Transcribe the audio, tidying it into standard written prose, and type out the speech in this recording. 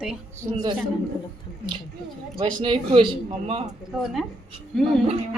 सुंदर. वैष्णवी खुश मम्मा. हो ना.